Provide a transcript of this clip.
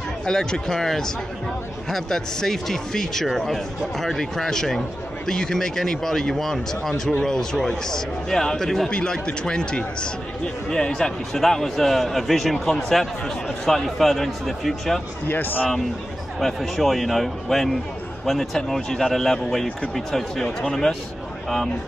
Electric cars have that safety feature of hardly crashing, that you can make any body you want onto a Rolls Royce. Yeah, that it would be like the 20s. Yeah, exactly. So that was a vision concept of slightly further into the future. Yes. Where for sure, you know, when the technology is at a level where you could be totally autonomous,